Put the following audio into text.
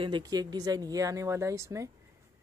देखिए एक डिज़ाइन ये आने वाला है इसमें।